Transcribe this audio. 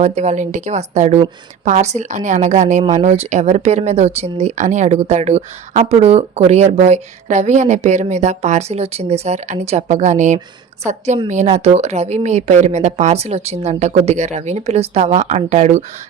వాళ్ళ ఇంటికి వస్తాడు. పార్సిల్ అని అనగానే మనోజ్ ఎవరి పేరు మీద వచ్చింది అని అడుగుతాడు. అప్పుడు కొరియర్ బాయ్ రవి అనే పేరు మీద పార్సిల్ వచ్చింది సార్ అని చెప్పగానే సత్యం మీనాతో రవి మీ పేరు మీద పార్సిల్ వచ్చిందంట, కొద్దిగా రవిని పిలుస్తావా అంటాడు.